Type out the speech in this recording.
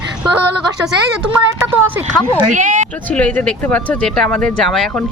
ভালো কষ্ট আছে। এই যে তোমার একটা তো আছে, খাবো। ছিল এই যে দেখতে পাচ্ছ, যেটা আমাদের জামাই এখন।